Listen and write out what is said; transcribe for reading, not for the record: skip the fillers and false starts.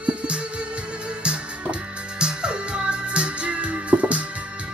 What to do?